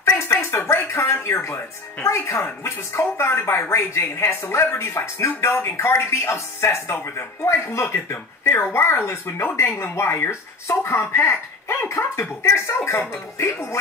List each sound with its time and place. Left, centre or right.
0.2 s speech: left
2.3 s speech: left